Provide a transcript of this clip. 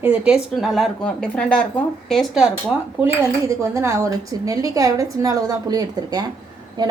இது டேஸ்ட்டும் நல்லாயிருக்கும், டிஃப்ரெண்ட்டாக இருக்கும், டேஸ்ட்டாக இருக்கும். புளி வந்து இதுக்கு வந்து நான் ஒரு நெல்லிக்காயை விட சின்ன அளவு தான் புளி எடுத்திருக்கேன். ஏன்னா